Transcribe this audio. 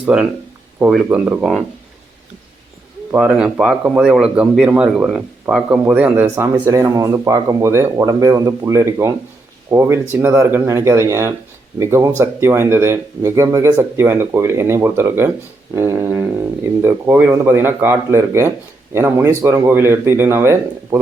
ஈஸ்வரன் கோவிலுக்கு வந்திருக்கோம். பாருங்கள், பார்க்கும்போதே எவ்வளோ கம்பீரமாக இருக்குது பாருங்கள். பார்க்கும்போதே அந்த சாமி சிலையை நம்ம வந்து பார்க்கும்போதே உடம்பே வந்து புல்லரிக்கும். கோவில் சின்னதாக இருக்குன்னு நினைக்காதீங்க, மிகவும் சக்தி வாய்ந்தது. மிக மிக சக்தி வாய்ந்த கோவில் என்னை பொறுத்தளவுக்கு. இந்த கோவில் வந்து பார்த்திங்கன்னா காட்டில் இருக்குது. ஏன்னா முனீஸ்வரன் கோவில் எடுத்துக்கிட்டிங்கனாவே.